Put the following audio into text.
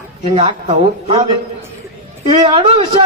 ಹಿಂಗ ಆಗ್ತಾವು. ಇವು ಎರಡು ವಿಷಯ.